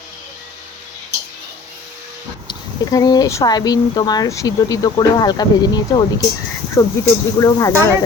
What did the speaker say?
এখানে সয়াবিন তোমার সিদ্ধ টিদ্ধ করেও হালকা ভেজে নিয়েছে, ওদিকে সবজি টবজিগুলোও ভাজা হয়ে।